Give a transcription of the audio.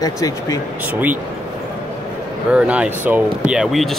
XHP. Sweet. Very nice. So yeah, we just